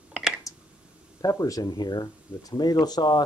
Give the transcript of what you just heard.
Peppers in here, the tomato sauce.